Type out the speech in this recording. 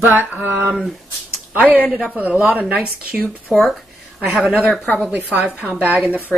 But I ended up with a lot of nice cubed pork. I have another probably 5-pound bag in the fridge.